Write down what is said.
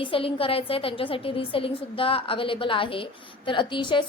Reselling करायचं आहे त्यांच्यासाठी रिसेलिंगसुद्धा अवेलेबल आहे. तर अतिशय.